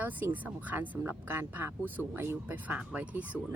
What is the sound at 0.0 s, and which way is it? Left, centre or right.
Speech, right.